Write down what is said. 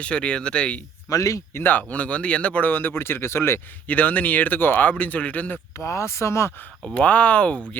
ராஜேஸ்வரி இருந்துட்டு, மல்லி இந்தா உனக்கு வந்து எந்த புடவை வந்து பிடிச்சிருக்கு சொல்லு, இதை வந்து நீ எடுத்துக்கோ அப்படின்னு சொல்லிட்டு வந்து பாசமாக வாவ்.